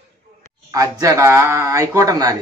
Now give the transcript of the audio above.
അജ്ജടാ, ആയിക്കോട്ടെ എന്നാല്.